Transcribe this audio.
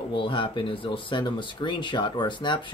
What will happen is they'll send them a screenshot or a snapshot.